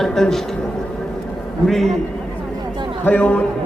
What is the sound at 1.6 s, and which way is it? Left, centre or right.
Speech, centre.